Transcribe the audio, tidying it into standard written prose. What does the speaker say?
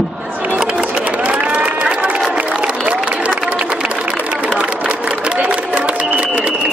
吉見選手へ。サンゴ礁の海にイルカが泳ぐマリンリゾート。全自動オーシャンビュー。